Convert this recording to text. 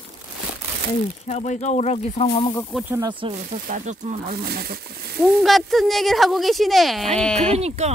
에이, 아버지가 오라기 성하면 그 꽂혀놨어. 그래서 따줬으면 얼마나 좋고. 꿈 같은 얘기를 하고 계시네. 아니 그러니까.